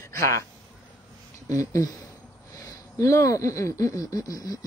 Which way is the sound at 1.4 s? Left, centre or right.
Left.